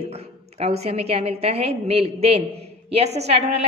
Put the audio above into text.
काऊ से हमें क्या मिलता है? Milk. Then S से स्टार्ट होने वाला।